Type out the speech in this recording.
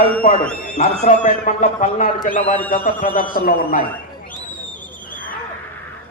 రావిపాడు, నరసరావుపేట మండలం, పల్నాడు జిల్లా వారి జత ప్రదర్శనలో ఉన్నాయి.